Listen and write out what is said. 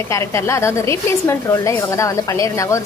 கேரக்டர்ல, அதாவது ரீப்ளேஸ்மெண்ட் ரோல்ல இவங்க தான் வந்து பண்ணியிருந்தாங்க. ஒரு